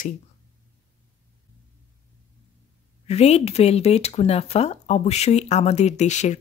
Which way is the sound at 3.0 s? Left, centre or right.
Left.